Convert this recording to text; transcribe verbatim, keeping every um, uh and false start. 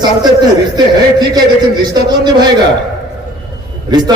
सांगतात ना, रिश्ते है ठीक है, लेकिन रिश्ता कौन निभाएगा? रिश्ता.